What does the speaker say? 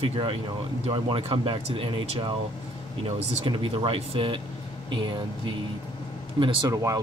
Figure out, do I want to come back to the NHL? Is this going to be the right fit? And the Minnesota Wild